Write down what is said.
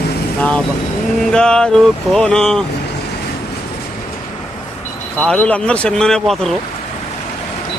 నా బంగారు కోన. కారులు అందరూ చిన్ననే పోతారు.